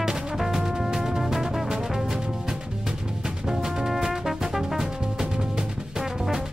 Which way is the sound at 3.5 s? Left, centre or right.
Centre.